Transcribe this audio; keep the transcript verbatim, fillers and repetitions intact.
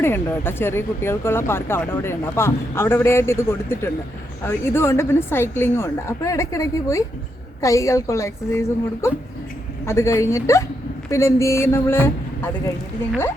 ഉണ്ട് കേട്ടോ. ചെറിയ കുട്ടികൾക്കുള്ള പാർക്ക് അവിടെ അവിടെ ഉണ്ട്. അപ്പോൾ അവിടെ ഇവിടെയായിട്ട് ഇത് കൊടുത്തിട്ടുണ്ട്. അഹ് ഇതുകൊണ്ട് പിന്നെ സൈക്ലിങ്ങും ഉണ്ട്. അപ്പോൾ ഇടയ്ക്കിടയ്ക്ക് പോയി കൈകൾക്കുള്ള എക്സസൈസും കൊടുക്കും. അത് കഴിഞ്ഞിട്ട് പിന്നെ എന്ത് ചെയ്യും നമ്മൾ? അത് കഴിഞ്ഞിട്ട് ഞങ്ങൾ.